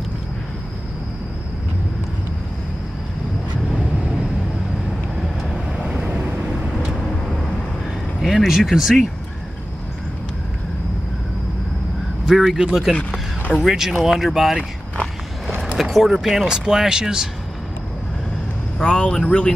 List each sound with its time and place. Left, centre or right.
8.2 s speech: centre
12.3 s speech: centre
15.8 s speech: centre
18.8 s speech: left